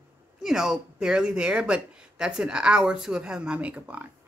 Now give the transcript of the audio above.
you know, barely there, but that's an hour or two of having my makeup on.